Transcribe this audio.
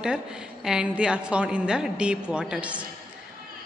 And they are found in the deep waters.